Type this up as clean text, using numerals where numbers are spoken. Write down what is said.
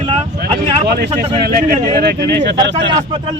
ಇಲ್ಲ. ಅದನ್ನ ಯಾರು ಪೊಲೀಸ್ ಸ್ಟೇಷನ್ ಅಲ್ಲೇ ಕಟ್ಟಿದ್ದಾರೆ ಗಣೇಶ ಸರ್ಕಾರಿ ಆಸ್ಪತ್ರೆಯಲ್ಲಿ.